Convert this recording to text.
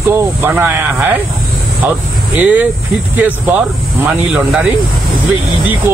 को बनाया है और ये fit case for money laundering, इसमें ईडी को।